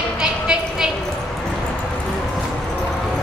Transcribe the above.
Hey, hey, hey.